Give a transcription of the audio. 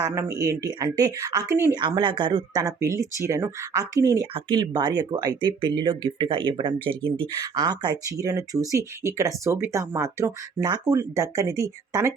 కారణం ఏంటి అంటే అక్కినేని అమల గారు తన పెళ్లి చీరను అక్కినేని అఖిల్ భార్యకు అయితే పెళ్లిలో గిఫ్ట్గా ఇవ్వడం జరిగింది. ఆ చీరను చూసి ఇక్కడ శోభిత మాత్రం నాకు దక్కనిది తనకు.